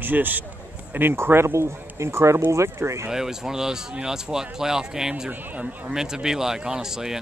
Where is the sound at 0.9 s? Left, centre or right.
Right.